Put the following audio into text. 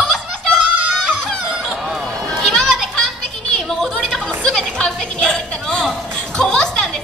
ぼしました。今まで完璧にもう踊りとかも全て完璧にやってきたのをこぼしたんです。